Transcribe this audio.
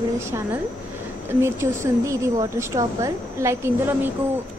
Channel. మీరు చూస్తుంది ఇది water stopper. Like ఇందులో మీకు